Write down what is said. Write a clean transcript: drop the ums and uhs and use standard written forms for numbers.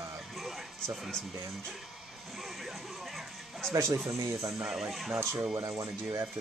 Suffering some damage. Especially for me, if I'm not sure what I want to do after.